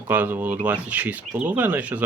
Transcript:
Показувало 26,5, ще.